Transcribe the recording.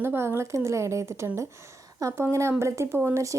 ഭാഗങ്ങളൊക്കെ ഇതിൽ ആഡ് ചെയ്തിട്ടുണ്ട്. അപ്പോൾ അങ്ങനെ അമ്പലത്തിൽ പോകുന്നൊരു.